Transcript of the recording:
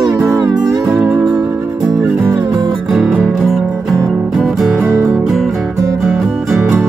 (no speech)